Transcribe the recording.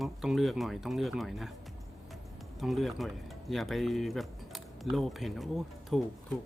ต้องเลือกหน่อยต้องเลือกหน่อยนะ ต้องเลือกหน่อย อย่าไปแบบโลภเห็นโอ้ถูกถูก